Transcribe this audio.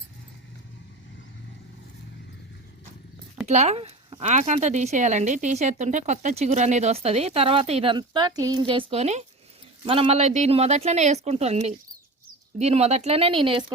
ఇట్లా ఆకంతా తీసేయాలండి. తీసేస్తుంటే కొత్త చిగురు అనేది వస్తుంది. తర్వాత ఇదంతా క్లీన్ చేసుకొని మనం మళ్ళీ దీని మొదట్లోనే వేసుకుంటామండి. దీని మొదట్లోనే నేను వేసుకుంటాను.